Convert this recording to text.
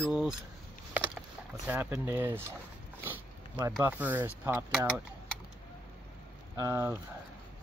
Tools. What's happened is my buffer has popped out of